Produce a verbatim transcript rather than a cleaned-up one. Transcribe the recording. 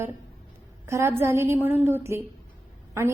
खराब झालेली म्हणून धुतली. आणि.